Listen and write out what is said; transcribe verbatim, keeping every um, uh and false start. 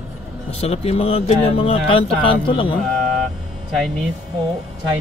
Masarap yung mga ganyan, mga kanto-kanto lang, oh. Uh, Chinese food.